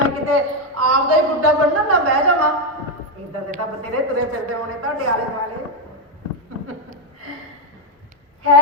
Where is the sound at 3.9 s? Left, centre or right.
Right.